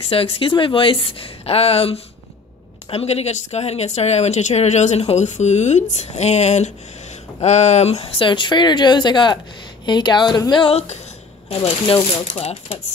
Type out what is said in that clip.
So excuse my voice. I'm gonna just go ahead and get started. I went to Trader Joe's and Whole Foods, and so Trader Joe's, I got a gallon of milk. I have like no milk left. That's